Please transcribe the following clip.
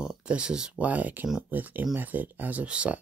This is why I came up with a method as of such.